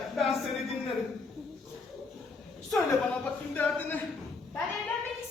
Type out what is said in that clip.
Ben seni dinlerim. Söyle bana bakayım derdini. Ben evlenmek.